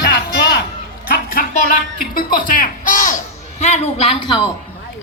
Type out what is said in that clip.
ชาติตัวคันบ่รักกินมันบ่แซ่บ เออ ถ้าลูกหลานเขา